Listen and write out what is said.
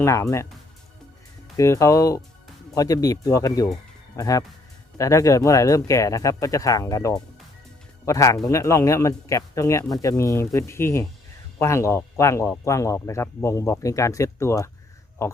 หนามเนี่ย คือเขาจะบีบตัวกันอยู่นะครับ แต่ถ้าเกิดเมื่อไหร่เริ่มแก่นะครับ ก็จะถ่างกันออก ก็ถ่างตรงเนี้ยร่องเนี้ยมันแก็บตรงเนี้ยมันจะมีพื้นที่กว้างออกกว้างออกกว้างออกนะครับบ่งบอกถึงการเซตตัว ของ